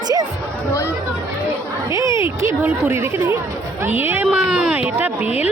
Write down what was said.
এই কি ভোলপুরি, দেখে দেখি। ইয়ে মা, এটা বেল।